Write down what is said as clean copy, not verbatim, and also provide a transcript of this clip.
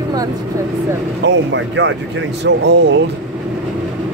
Months to turn 7. Oh my God, you're getting so old.